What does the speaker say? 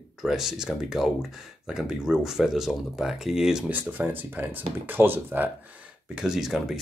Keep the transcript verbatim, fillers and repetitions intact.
dress is gonna be gold. They're gonna be real feathers on the back. He is Mister Fancy Pants, and because of that, because he's gonna be